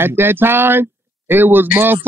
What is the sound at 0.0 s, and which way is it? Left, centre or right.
Speech, right.